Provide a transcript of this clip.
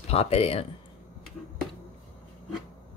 Pop it in.